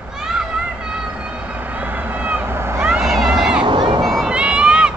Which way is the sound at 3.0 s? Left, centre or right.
Centre.